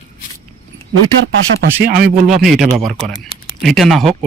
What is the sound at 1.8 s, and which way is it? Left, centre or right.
Speech, right.